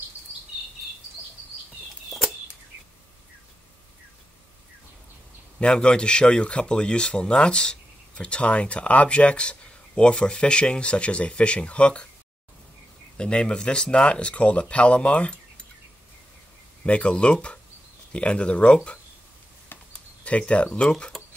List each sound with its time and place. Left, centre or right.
5.6 s speech: centre
13.2 s speech: centre
16.8 s speech: centre
20.2 s speech: left
20.8 s speech: centre